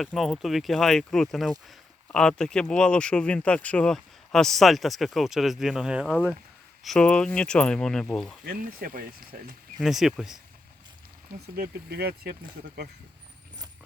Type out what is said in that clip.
Так ногу то викигає, крутинив. А таке бувало, що він так, що аж сальта скакав через дві ноги, але що нічого йому не було. Він не сипається сильно. Не сіпайся. Ну собі підбіжать, сипнеться також.